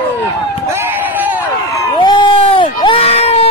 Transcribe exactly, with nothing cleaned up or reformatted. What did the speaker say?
Hey! Hey!